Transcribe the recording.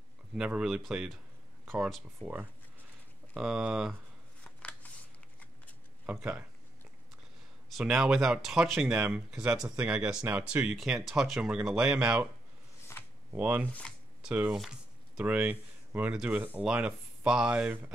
I've never really played cards before. Okay. So now without touching them, because that's a thing I guess now too, you can't touch them. We're going to lay them out. 1, 2, 3. We're going to do a line of 5.